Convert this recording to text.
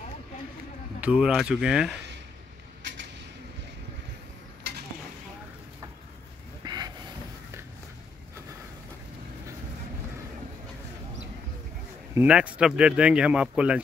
दूर आ चुके हैं। नेक्स्ट अपडेट देंगे हम आपको लंच।